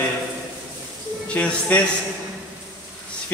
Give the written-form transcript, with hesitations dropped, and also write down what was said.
Cinstesc.